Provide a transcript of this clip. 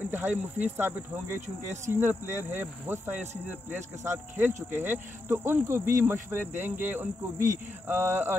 इंतहाई मुफीद साबित होंगे, चूँकि सीनियर प्लेयर है, बहुत सारे सीनियर प्लेयर्स के साथ खेल चुके हैं, तो उनको भी मशवरे देंगे, उनको भी।